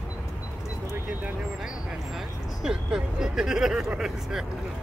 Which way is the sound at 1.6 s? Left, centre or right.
Centre.